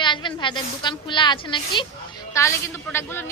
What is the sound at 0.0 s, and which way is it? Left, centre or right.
A woman's voice, centre.